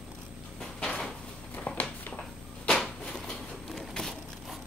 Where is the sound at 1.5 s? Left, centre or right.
Left.